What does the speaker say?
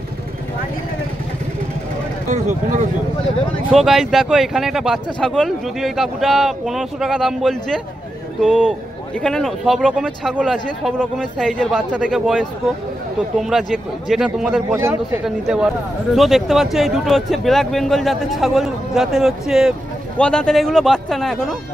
So guys দেখো এখানে একটা বাচ্চা ছাগল, যদিও এই কাকুটা 1500 টাকা দাম বলছে। তো এখানে সব রকমের ছাগল আছে, সব রকমের সাইজের, বাচ্চা থেকে বয়স্ক। তো তোমরা যেটা তোমাদের পছন্দ সেটা নিতে পারো। তো দেখতে পাচ্ছ এই দুটো হচ্ছে ব্ল্যাক বেঙ্গল জাতের ছাগল, জাতের হচ্ছে ক দাঁতের এগুলো বাচ্চা না এখনো?